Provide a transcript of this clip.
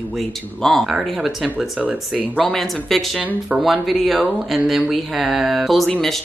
Way too long. I already have a template, so let's see. Romance and fiction for one video, and then we have cozy mystery.